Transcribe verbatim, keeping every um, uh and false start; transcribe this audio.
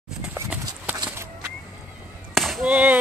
Whoa.